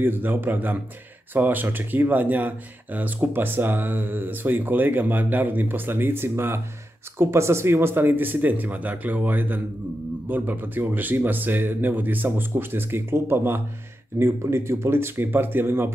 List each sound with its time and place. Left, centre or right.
0.0 s speech: right